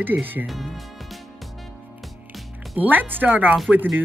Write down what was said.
Edition. Let's start off with the news.